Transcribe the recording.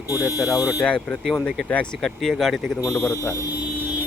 ಕೂಡ ಇರ್ತಾರೆ. ಅವರು ಪ್ರತಿಯೊಂದಕ್ಕೆ ಟ್ಯಾಕ್ಸಿ ಕಟ್ಟಿಯೇ ಗಾಡಿ ತೆಗೆದುಕೊಂಡು ಬರುತ್ತಾರೆ.